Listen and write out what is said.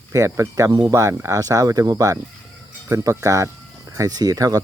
แพทย์ประจำหมู่บ้าน อาสาประจำหมู่บ้าน เพิ่นประกาศให้ฉีดเฮาก็